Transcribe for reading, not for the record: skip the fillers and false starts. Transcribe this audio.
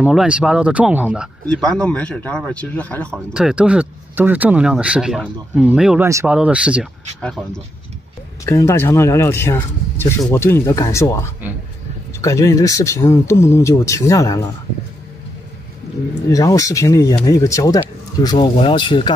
么乱七八糟的状况的。一般都没事，这外边其实还是好人多。对，都是正能量的视频，没有乱七八糟的事情。还好人多。跟大强呢聊聊天，就是我对你的感受啊，就感觉你这个视频动不动就停下来了，然后视频里也没有个交代，就是说我要去干。